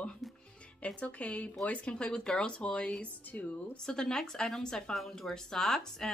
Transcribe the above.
It's okay, boys can play with girls' toys too. So the next items I found were socks, and